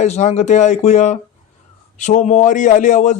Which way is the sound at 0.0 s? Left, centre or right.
Left.